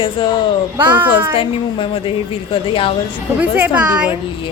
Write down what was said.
असं first time मी मुंबईमध्ये हे फील करते. यावर्षी खूपच थंडी पडली आहे.